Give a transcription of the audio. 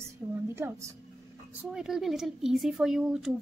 You want the clouds. So it will be a little easy for you to.